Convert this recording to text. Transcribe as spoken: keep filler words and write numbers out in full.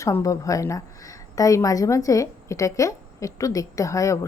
সম্ভব হয় না, তাই মাঝে মাঝে এটাকে একটু দেখতে হয় অবশ্যই।